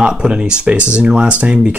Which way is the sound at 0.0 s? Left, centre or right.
Centre.